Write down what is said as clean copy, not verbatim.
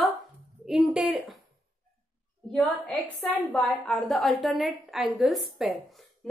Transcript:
Interior, here X and Y are the alternate angles pair.